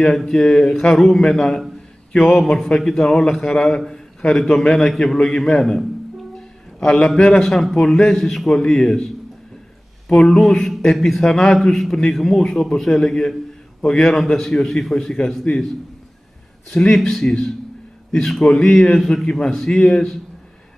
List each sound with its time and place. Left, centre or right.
0.0 s a man's voice: centre
16.7 s a man's voice: centre
19.8 s speech: centre